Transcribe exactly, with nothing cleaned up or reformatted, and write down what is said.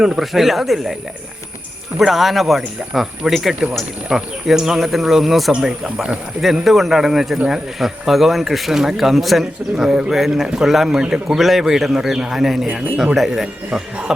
ഉണ്ട് പ്രശ്നം? ഇല്ല, അതില്ല, ഇല്ല, ഇല്ല. ഇവിടെ ആന പാടില്ല, വെടിക്കെട്ട് പാടില്ല, ഇതൊന്നും അങ്ങനത്തിനുള്ള ഒന്നും സംഭവിക്കാൻ പാടില്ല. ഇതെന്തുകൊണ്ടാണെന്ന് വെച്ച് കഴിഞ്ഞാൽ ഭഗവാൻ കൃഷ്ണനെ കംസൻ ഏ, പിന്നെ കൊല്ലാൻ വേണ്ടി കുവലയപീഡ എന്ന് പറയുന്ന ആനേനെയാണ് ഇവിടെ ഇത്.